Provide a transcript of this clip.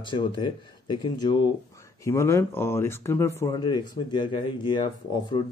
अच्छे होते हैं, लेकिन जो हिमालयन और स्क्रैम्बलर 400X में दिया गया है ये आप ऑफ रोड।